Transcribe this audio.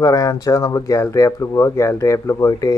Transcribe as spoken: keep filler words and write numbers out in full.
പറയാന്ന് വെച്ചാൽ നമ്മൾ ഗാലറി ആപ്പിൽ പോവുക. ഗാലറി ആപ്പിൽ പോയിട്ട്.